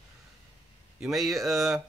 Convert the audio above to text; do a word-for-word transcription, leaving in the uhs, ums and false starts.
You may uh,